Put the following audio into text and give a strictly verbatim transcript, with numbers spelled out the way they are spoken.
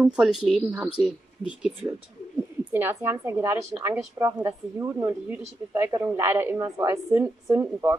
Ruhmvolles Leben haben sie nicht geführt. Genau, Sie haben es ja gerade schon angesprochen, dass die Juden und die jüdische Bevölkerung leider immer so als Sündenbock